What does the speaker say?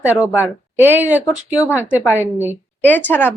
13 বার। এই রেকর্ড কেউ ভাঙতে পারেননি। এছাড়া।